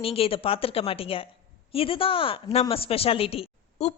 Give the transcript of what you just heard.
நீங்க இதை பார்த்துருக்க மாட்டீங்க. இதுதான் நம்ம ஸ்பெஷாலிட்டி.